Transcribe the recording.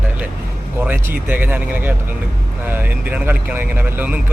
അല്ലേ? കുറേ ചീത്തയൊക്കെ ഞാനിങ്ങനെ കേട്ടിട്ടുണ്ട്. എന്തിനാണ് കളിക്കണത് ഇങ്ങനെ, വല്ലതും നിങ്ങൾക്ക്.